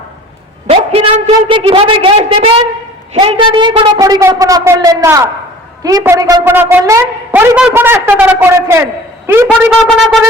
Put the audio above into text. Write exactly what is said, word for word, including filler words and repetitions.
দক্ষিণাঞ্চলকে কিভাবে গ্যাস দেবেন সেইটা নিয়ে কোনো পরিকল্পনা করলেন না। কি পরিকল্পনা করলেন? পরিকল্পনা একটা তারা করেছেন। কি পরিকল্পনা করে?